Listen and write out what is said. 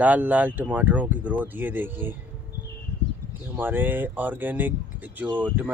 लाल लाल टमाटरों की ग्रोथ ये देखिए कि हमारे ऑर्गेनिक जो।